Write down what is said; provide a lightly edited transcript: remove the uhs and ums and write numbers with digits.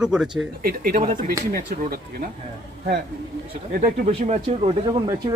করেছে। এটা বোধহয় একটু বেশি ম্যাচের রোডার থেকে না? হ্যাঁ, এটা একটু বেশি ম্যাচিওর। ওইটা যখন ম্যাচিওর।